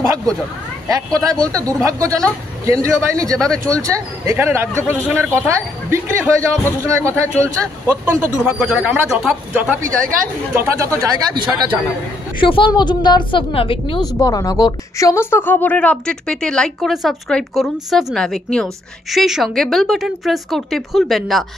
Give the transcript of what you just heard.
দুর্ভাগ্যজনক, এক কথায় বলতে দুর্ভাগ্যজনক। কেন্দ্রীয় বাহিনী যেভাবে চলছে, এখানে রাজ্য প্রশাসনের কথায় বিক্রি হয়ে যাওয়া প্রশাসনের কথায় চলছে, অত্যন্ত দুর্ভাগ্যজনক। আমরা যথাপি জায়গায় যথাযথ জায়গায় বিষয়টা জানাবো। সুফল মজুমদার, সেভনাভিক নিউজ, বরানগর। সমস্ত খবরের আপডেট পেতে লাইক করে সাবস্ক্রাইব করুন সেভনাভিক নিউজ। সেই সঙ্গে bell button press করতে ভুলবেন না।